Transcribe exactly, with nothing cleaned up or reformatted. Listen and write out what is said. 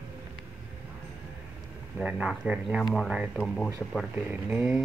Dan akhirnya mulai tumbuh seperti ini.